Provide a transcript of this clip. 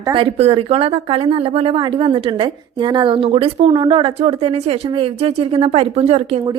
പരിപ്പ് കറിക്കുള്ള തക്കാളി നല്ലപോലെ വാടി വന്നിട്ടുണ്ട്. ഞാൻ അതൊന്നും കൂടി സ്പൂൺ കൊണ്ട് ഉടച്ചു കൊടുത്തതിന് ശേഷം വേവിച്ച് വെച്ചിരിക്കുന്ന പരിപ്പും ചൊറക്കയും കൂടി